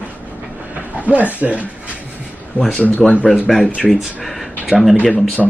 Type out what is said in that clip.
Wesson. Wesson's going for his bag of treats, which I'm going to give him some.